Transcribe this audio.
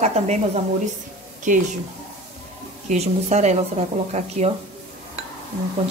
Também, meus amores, queijo. Queijo mussarela, você vai colocar aqui, ó. Uma